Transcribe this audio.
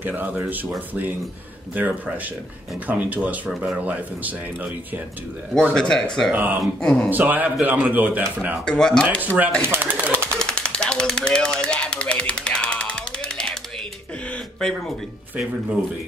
At others who are fleeing their oppression and coming to us for a better life and saying, no, you can't do that. Work the text, sir. So I'm going to go with that for now. What? Next rapid fire question. That was real elaborating, y'all. Real elaborating. Favorite movie? Favorite movie.